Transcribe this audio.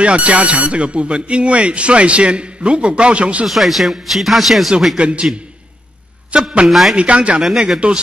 要加强这个部分，因为率先，如果高雄市率先，其他县市会跟进。这本来你刚刚讲的那个都是。